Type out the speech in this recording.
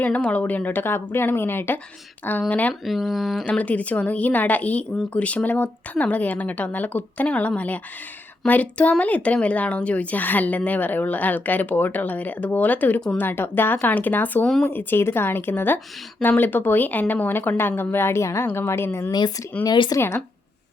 ഉണ്ട്, മുളക് പൊടിയുണ്ട് കേട്ടോ. കാപ്പിപ്പൊടിയാണ് മെയിനായിട്ട്. അങ്ങനെ നമ്മൾ തിരിച്ചു വന്നു. ഈ കുരിശുമല മൊത്തം നമ്മൾ കയറണം കേട്ടോ. നല്ല കുത്തനെയുള്ള മലയാണ്. മരുത്വാമല ഇത്രയും വലുതാണോ എന്ന് ചോദിച്ചാൽ അല്ലെന്നേ പറയുള്ളൂ ആൾക്കാർ പോയിട്ടുള്ളവർ. അതുപോലത്തെ ഒരു കുന്നാട്ടോ ഇതാ കാണിക്കുന്ന, ആ സൂം ചെയ്ത് കാണിക്കുന്നത്. നമ്മളിപ്പോൾ പോയി എന്റെ മോനെ കൊണ്ട് അംഗൻവാടിയാണ്, അംഗൻവാടി നേഴ്സറിയാണ്.